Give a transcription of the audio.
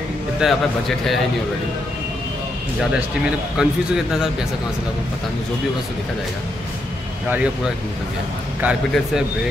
इतना यहाँ पे बजट है ही नहीं ऑलरेडी, ज़्यादा एस्टिमेट कंफ्यूज हो गया, इतना ज़्यादा पैसा कहाँ से लाऊँ पता नहीं, जो भी होगा सो देखा जाएगा। गाड़ी का पूरा निकल गया, कारपेटर से ब्रेक।